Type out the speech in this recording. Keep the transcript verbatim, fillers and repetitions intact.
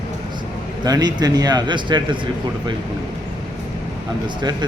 தனித்தனியாக status report file பண்ணணும். அந்த ஸ்டேட்டஸ்.